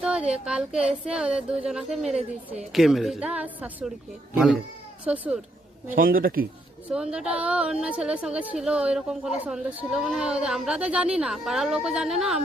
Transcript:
তো যে কালকে এসে ওদের দুজনাকে মেরে দিয়েছে। কে মেরেছে? দিদা আর শাশুড়িকে। শ্বশুর। সন্দেহটা কি? সন্দেহটা অন্য ছেলের সঙ্গে ছিল, ওইরকম কোনো সন্দেহ ছিল মনে হয় ওদের। আমরা তো জানি না, পাড়ার লোকও জানে না।